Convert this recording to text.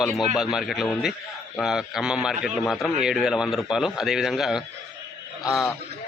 మహబూబాబాద్ మార్కెట్లో ఉంది. ఖమ్మం మార్కెట్లో మాత్రం 7,100 రూపాయలు. అదేవిధంగా.